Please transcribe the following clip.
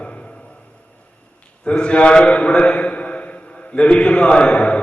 തീർച്ചയായിട്ടും ഇവിടെ ലഭിക്കുന്നതായ കാര്യങ്ങൾ.